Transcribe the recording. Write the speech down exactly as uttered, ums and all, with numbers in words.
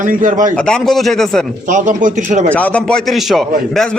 Running pair ভাই। আর দাম কত চাইতেছেন? চাওয়া দাম পঁয়ত্রিশশো টাকা ভাই। চাওয়া দাম পঁয়ত্রিশশো। বেচবেন।